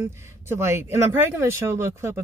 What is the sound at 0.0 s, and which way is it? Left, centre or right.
Speech, centre.